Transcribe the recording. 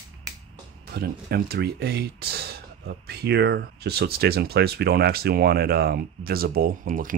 Put an M38 up here, just so it stays in place. We don't actually want it visible when looking.